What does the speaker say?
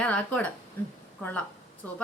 ആക്കോട്. കൊള്ളാം, സൂപ്പർ.